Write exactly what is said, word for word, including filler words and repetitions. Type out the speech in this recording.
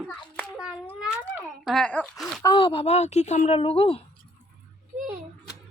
হ্যাঁ, আ বাবা, কি কামড়ালো গো।